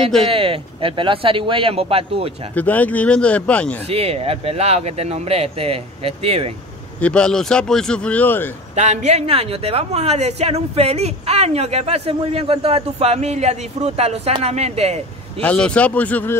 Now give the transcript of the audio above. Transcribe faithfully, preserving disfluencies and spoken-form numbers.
El pelado Zarigüeya en Bopatucha. ¿Te están escribiendo de España? Sí, el pelado que te nombré, este, Steven. Y para los sapos y sufridores. También, ñaño, te vamos a desear un feliz año, que pases muy bien con toda tu familia, disfrútalo sanamente. Y a los sapos y sufridores.